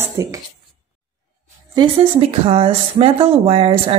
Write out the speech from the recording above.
This is because metal wires are